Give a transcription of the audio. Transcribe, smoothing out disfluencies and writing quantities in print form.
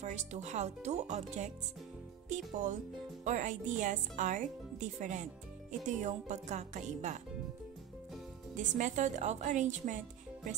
Refers to how two objects, people, or ideas are different. Ito yung pagkakaiba. This method of arrangement